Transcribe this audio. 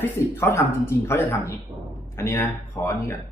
ฟิสิกส์เขาทำจริง ๆ เขาจะทำอย่างนี้ อันนี้นะ ขออันนี้ก่อน